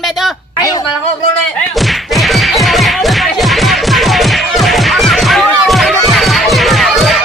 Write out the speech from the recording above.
Beto. Ayo malah ngobrol deh. Ayo.